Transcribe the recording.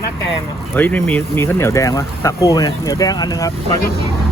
หน้าแกงอะ เฮ้ยนี่มีข้าวเหนียวแดงวะสักครู่ไหมเหนียวแดงอันนึงครับ